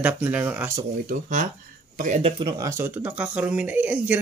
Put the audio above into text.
Adapt na lang ng aso kong ito, ha? Paki-adapt po ng aso ito, nakakarumi na. Eh, ang hirap.